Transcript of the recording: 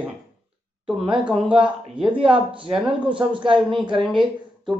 हैं। तो मैं कहूँगा यदि आप चैनल को सब्सक्राइब नहीं करेंगे तो।